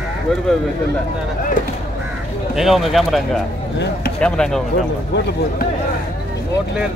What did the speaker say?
எங்க உங்க கேமரா? எங்க கேமரா? எங்க உங்க கேமரா? போட்டில் போகுது. போட்லேயே.